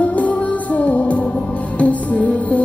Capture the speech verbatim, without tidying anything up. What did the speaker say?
보면서 웃을.